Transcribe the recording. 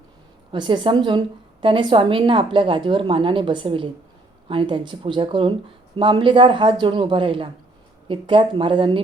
असे समजून त्याने स्वामींना आपल्या गादीवर मानाने बसविले आणि त्यांची पूजा करून मामलेदार हात जोडून उभा राहिला. इतक्यात महाराजांनी.